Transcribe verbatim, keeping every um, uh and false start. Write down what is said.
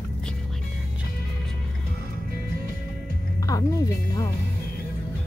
Keep it like that. I don't even know.